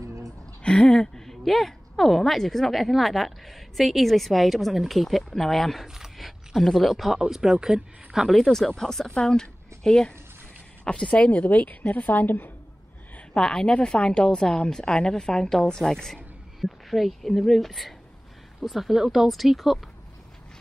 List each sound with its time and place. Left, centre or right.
0.0 s a sound: right
0.6 s a sound: centre
1.4 s a woman's voice: centre
5.9 s speech: centre
8.4 s a woman's voice: centre; by 12.4 s left
13.3 s a woman's voice: centre